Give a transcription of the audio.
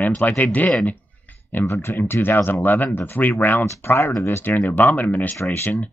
Like they did in 2011, the three rounds prior to this during the Obama administration.